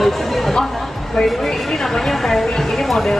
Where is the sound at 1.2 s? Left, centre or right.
Centre.